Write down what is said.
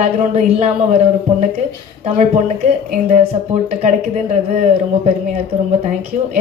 பேக்ரவுண்டும் இல்லாமல் வர ஒரு பொண்ணுக்கு, தமிழ் பொண்ணுக்கு இந்த சப்போர்ட் கிடைக்குதுன்றது ரொம்ப பெருமையாக இருக்குது. ரொம்ப thank you.